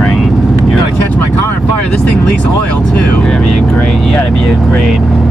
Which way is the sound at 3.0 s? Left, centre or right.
Centre.